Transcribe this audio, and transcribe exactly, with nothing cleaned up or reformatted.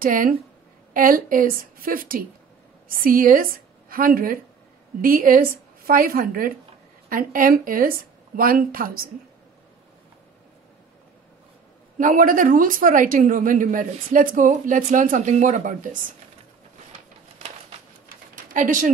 ten, L is fifty, C is hundred, D is five hundred, and M is one thousand. Now, what are the rules for writing Roman numerals? Let's go, let's learn something more about this. Addition.